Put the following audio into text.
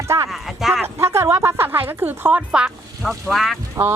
จาด อาจารย์ ถ้าเกิดว่าภาษาไทยก็คือทอดฟัก ทอดฟัก อ๋อ